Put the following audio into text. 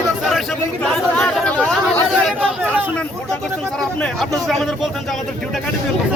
Sir এসে বলুন, শুনেন, ভুলটা করছেন স্যার আপনি। আপনি যদি আমাদের বলতেন যে আমাদের ডিউটা কাটিয়ে দিবেন।